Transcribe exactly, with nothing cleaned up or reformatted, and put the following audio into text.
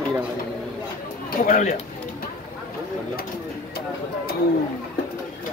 கடவுளியா?